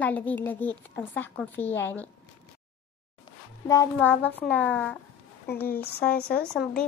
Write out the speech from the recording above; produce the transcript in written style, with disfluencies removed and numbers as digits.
لذيذ لذيذ، أنصحكم فيه يعني. بعد ما أضفنا الصويا صوص نضيف.